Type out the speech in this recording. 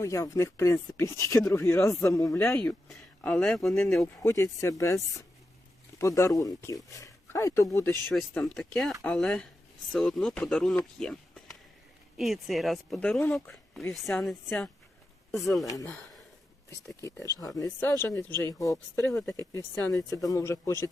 Я в них, в принципі, тільки другий раз замовляю, але вони не обходяться без подарунків. Хай то буде щось там таке, але все одно подарунок є. І цей раз подарунок — вівсяниця зелена. Ось такий теж гарний саджанець, вже його обстригли, так як вівсяниця давно вже хоче.